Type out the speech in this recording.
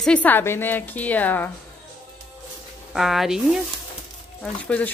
Vocês sabem, né? Aqui a arinha. A gente pôs as